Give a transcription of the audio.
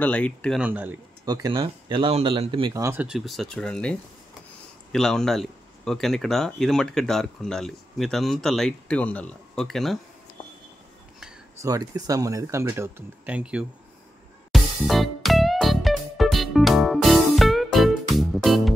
లైట్గానే ఉండాలి. ఓకేనా? ఎలా ఉండాలంటే మీకు ఆన్సర్ చూపిస్తా చూడండి, ఇలా ఉండాలి. ఓకేనా? ఇక్కడ ఇది మట్టుకే డార్క్ ఉండాలి, మిగతాంతా లైట్గా ఉండాలి. ఓకేనా? సో వాటికి సమ్ అనేది కంప్లీట్ అవుతుంది. Thank you.